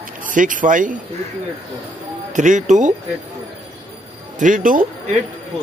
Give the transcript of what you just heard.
65 32 32 84।